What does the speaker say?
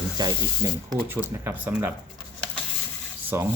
นใจอีกหนึ่งคู่ชุดนะครับสำหรับ 2